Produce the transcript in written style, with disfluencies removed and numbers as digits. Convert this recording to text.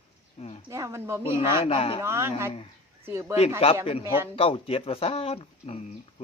แนวมันบ่มี คุณน้อยหนา หากพี่น้องค่ะ สื่อเบิ่ง ปิ้นกลับเป็น 697ว่าซ่าน